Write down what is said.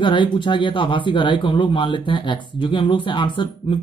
गहराई पूछा गया तो आभासी गहराई को हम लोग मान लेते हैं x, जो कि हम लोग से आंसर में।